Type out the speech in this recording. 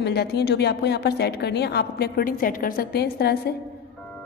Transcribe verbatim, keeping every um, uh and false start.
मिल जाती हैं, जो भी आपको यहाँ पर सेट करनी है आप अपने अकॉर्डिंग सेट कर सकते हैं इस तरह से।